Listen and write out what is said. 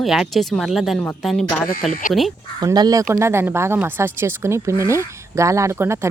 Add చేసి మరలా దాన్ని మొత్తాన్ని బాగా కలుపుకుని ఉండలు లేకుండా దాన్ని బాగా మసాజ్ చేసుకుని పిండిని గాలి ఆడకుండా.